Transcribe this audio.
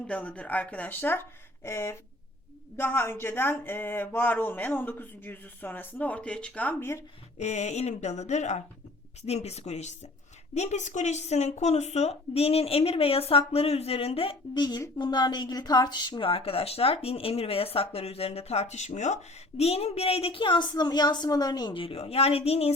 Dalıdır arkadaşlar. Daha önceden var olmayan 19. yüzyıl sonrasında ortaya çıkan bir ilim dalıdır din psikolojisi. Din psikolojisinin konusu dinin emir ve yasakları üzerinde değil. Bunlarla ilgili tartışmıyor arkadaşlar. Din emir ve yasakları üzerinde tartışmıyor. Dinin bireydeki yansımalarını inceliyor. Yani din